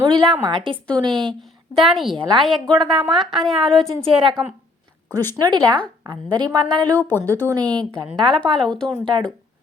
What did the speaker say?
యముడిలా మాటిస్తూనే దాన్ని ఎలా ఎగ్గొడదామా అని ఆలోచించే రకం. కృష్ణుడిలా అందరి మన్ననలు పొందుతూనే గండాల పాలవుతూ ఉంటాడు.